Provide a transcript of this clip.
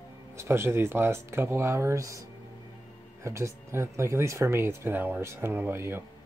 Especially these last couple hours. Have just, like, at least for me, it's been hours. I don't know about you.